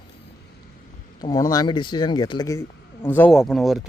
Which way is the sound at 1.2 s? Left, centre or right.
Centre.